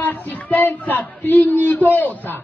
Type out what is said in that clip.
Assistenza dignitosa.